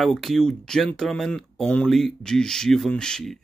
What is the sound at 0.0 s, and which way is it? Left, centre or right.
Speech, centre.